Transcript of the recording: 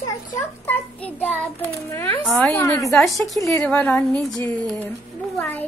Çok tatlı da. Ay ne güzel şekilleri var anneciğim. Bu var.